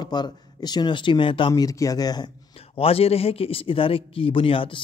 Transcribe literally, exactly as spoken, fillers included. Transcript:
पर इस यूनिवर्सिटी में तामीर किया गया है। वाज़ेह रहे कि इस इदारे की बुनियाद।